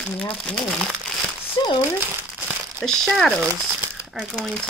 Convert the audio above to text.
In the afternoon. Soon, the shadows are going to